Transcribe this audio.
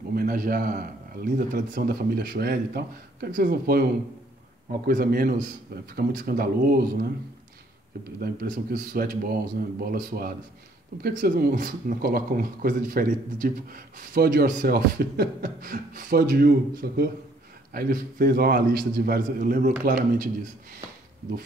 Homenagear a linda tradição da família Choued e tal. Por que que vocês não põem uma coisa menos? Fica muito escandaloso, né? Dá a impressão que os sweat balls, né? Bolas suadas. Então por que que vocês não colocam uma coisa diferente, do tipo "fudge yourself", "fudge you", sacou? Aí ele fez lá uma lista de vários, eu lembro claramente disso. Do